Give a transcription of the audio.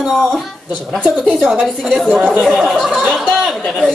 どうしようかな。ちょっとテンション上がりすぎです。やったーみたいな。